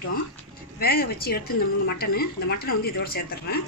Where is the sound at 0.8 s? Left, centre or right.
Left.